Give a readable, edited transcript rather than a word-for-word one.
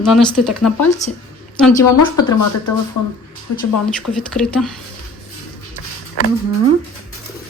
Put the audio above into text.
Нанести так на пальці. Діма, можеш потримати телефон? Хочу баночку відкрити. Угу.